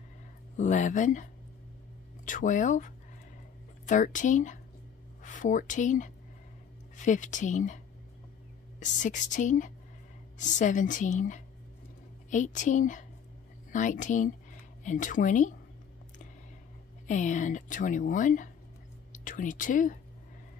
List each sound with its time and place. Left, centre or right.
0.6 s a woman's voice: left
2.2 s a woman's voice: left
17.1 s a woman's voice: left